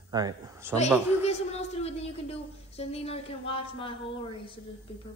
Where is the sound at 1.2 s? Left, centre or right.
Centre.